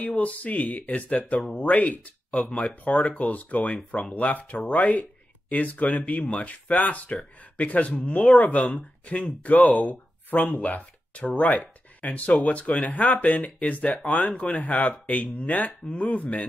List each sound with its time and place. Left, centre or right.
0.0 s speech: left